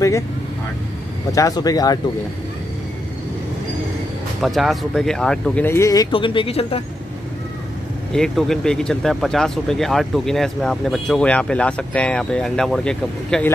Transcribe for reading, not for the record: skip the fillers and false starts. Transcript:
रुपये के 50 रुपये के 8 टोकन है, 50 रुपये के 8 टोकन है। ये एक टोकन पे ही चलता है, एक टोकन पे ही चलता है। 50 रुपये के 8 टोकन है। इसमें आपने बच्चों को यहाँ पे ला सकते हैं। यहाँ पे अंडा मोड़ के क्या।